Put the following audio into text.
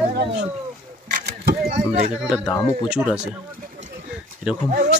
বন্ধুরা, এই কাঁকড়াটার দামও প্রচুর আছে এরকম।